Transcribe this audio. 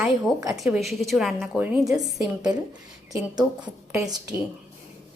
যাই হোক, আজকে বেশি কিছু রান্না করিনি, জাস্ট সিম্পল কিন্তু খুব টেস্টি।